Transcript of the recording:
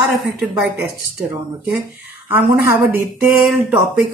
Are affected by testosterone, okay? I'm going to have a detailed topic.